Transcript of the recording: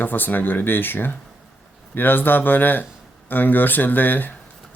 Kafasına göre değişiyor. Biraz daha böyle ön görselde.